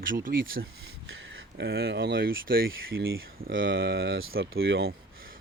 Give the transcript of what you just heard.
Żółtlicy. One już w tej chwili startują.